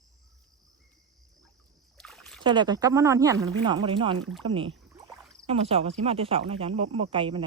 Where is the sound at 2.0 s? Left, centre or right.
Centre.